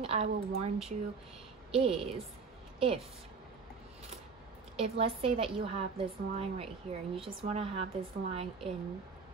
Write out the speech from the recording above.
I will warn you is if let's say that you have this line right here and you just want to have this line in.